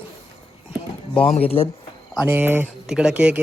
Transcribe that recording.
Bomb घेतलेत आणि तिकडं केक.